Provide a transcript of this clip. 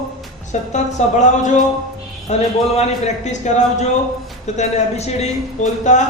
સતત સંભળાવજો અને બોલવાની પ્રેક્ટિસ કરાવજો, તો તેને એબીસીડી બોલતા.